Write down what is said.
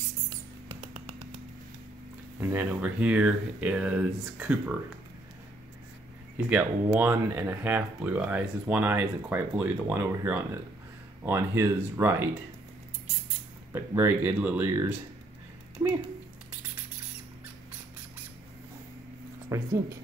And then over here is Cooper. He's got 1.5 blue eyes. His one eye isn't quite blue, the one over here on his right. But very good little ears. Come here. What do you think?